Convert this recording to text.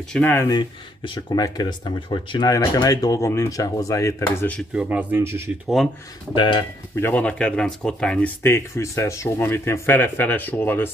Csinálni, és akkor megkérdeztem, hogy hogy csinálja. Nekem egy dolgom nincsen hozzá ételízesítő, az nincs is itthon, de ugye van a kedvenc kotányi steak fűszersóm, amit én fele-fele sóval.